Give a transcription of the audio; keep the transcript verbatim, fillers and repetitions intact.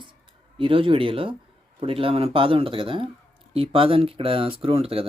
ఈరోజు వీడియోలో ఇప్పుడు ఇట్లా మనం పాదం ఉంటుంది కదా, ఈ పాదానికి ఇక్కడ స్క్రూ ఉంటుంది కదా.